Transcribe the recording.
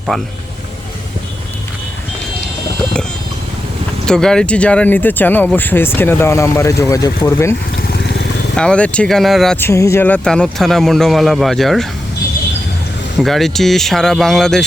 পান। তো গাড়িটি যারা নিতে চান অবশ্যই স্ক্রিনে দেওয়া নাম্বারে যোগাযোগ করবেন। আমাদের ঠিকানা রাজশাহী জেলা, তানোর থানা, মুন্ডমালা বাজার। গাড়িটি সারা বাংলাদেশ।